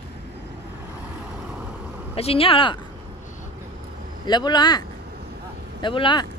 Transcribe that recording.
Ở trên nhà đó. Lỡ bù lo. Lỡ bù lo.